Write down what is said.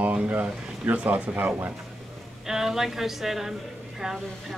Your thoughts of how it went? Like Coach said, I'm proud of how